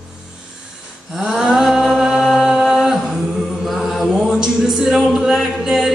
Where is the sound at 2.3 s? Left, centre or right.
Centre.